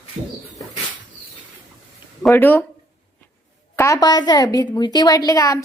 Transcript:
गोडू, काय पळायचं? भीती वाटली का?